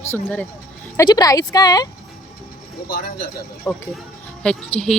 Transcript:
सुंदर आहे. ह्याची प्राइस काय आहे? वो 12,000 का है. ओके, ह्याची ही.